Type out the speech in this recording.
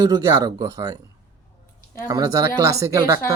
রোগী আরোগ্য হয়। আমরা যারা ক্লাসিক্যাল ডাক্তার।